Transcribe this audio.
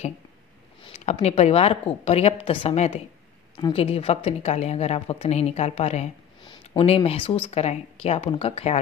अपने परिवार को पर्याप्त समय दें, उनके लिए वक्त निकालें। अगर आप वक्त नहीं निकाल पा रहे हैं, उन्हें महसूस कराएं कि आप उनका ख्याल।